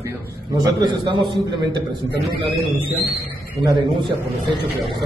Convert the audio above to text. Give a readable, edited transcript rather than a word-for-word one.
Nosotros estamos simplemente presentando una denuncia por los hechos realizados.